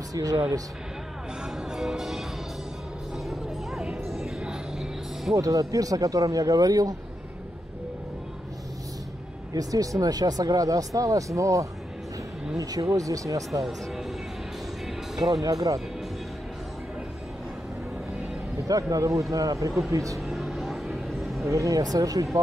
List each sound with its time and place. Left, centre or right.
0.1 s speech: right
1.4 s music: centre
4.1 s music: centre
5.3 s speech: right
9.5 s speech: right
12.5 s speech: right
13.5 s speech: centre
15.4 s speech: right
18.7 s speech: right
20.2 s vehicle: centre
21.5 s speech: right